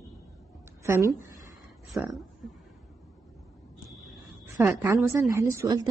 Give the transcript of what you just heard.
فاهمين؟ فتعالوا مثلا نحل السؤال ده.